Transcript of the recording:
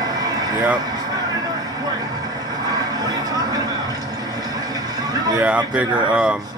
Yep. Yeah, I figure.